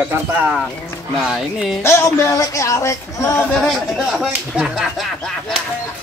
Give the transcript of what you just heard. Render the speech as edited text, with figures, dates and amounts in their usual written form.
Jakarta. Nah, ini. Om Belek, Arek. Oh, Belek, Arek.